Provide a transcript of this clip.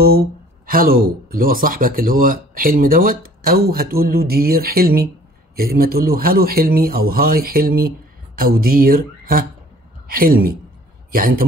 Hello اللي هو صاحبك اللي هو حلمي دوت، أو هتقول له dear حلمي. يا اما تقول له hello حلمي أو hi حلمي أو dear حلمي. يعني انت.